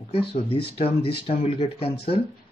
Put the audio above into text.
Okay, so this term will get cancelled.